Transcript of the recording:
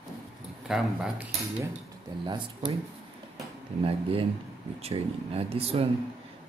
We come back here to the last point, then again we join it. Now this one,